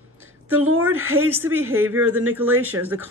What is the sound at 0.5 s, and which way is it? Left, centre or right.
Speech, right.